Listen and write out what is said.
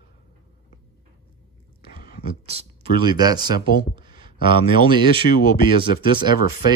It's really that simple. The only issue will be is if this ever fails.